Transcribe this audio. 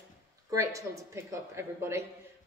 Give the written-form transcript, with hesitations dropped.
Great tool to pick up, everybody.